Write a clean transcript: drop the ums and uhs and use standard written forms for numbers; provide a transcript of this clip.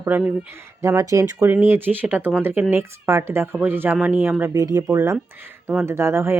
তারপর আমি জামা চেঞ্জ করে নিয়েছি, সেটা তোমাদেরকে নেক্সট পার্টে দেখাবো। যে জামা নিয়ে আমরা বেরিয়ে পড়লাম, তোমাদের দাদাভাই।